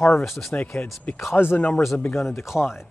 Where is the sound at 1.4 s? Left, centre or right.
Left.